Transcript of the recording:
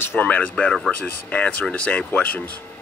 This format is better versus answering the same questions.